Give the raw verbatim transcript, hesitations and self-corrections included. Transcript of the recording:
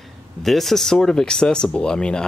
This is sort of accessible. I mean,